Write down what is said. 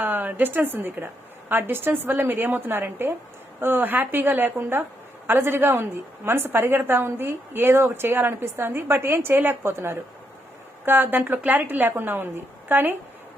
Distance ఉంది ఇక్కడ. ఆ డిస్టెన్స్ వల్ల మీరు ఏమవుతున్నారంటే హ్యాపీగా లేకుండా అలజడిగా ఉంది, మనసు పరిగెడతా ఉంది, ఏదో ఒకటి చేయాలనిపిస్తుంది, బట్ ఏం చేయలేకపోతున్నారు, దాంట్లో క్లారిటీ లేకుండా ఉంది. కానీ